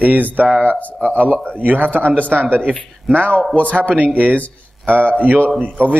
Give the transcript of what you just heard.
Is that you have to understand that if now what's happening is you're obviously.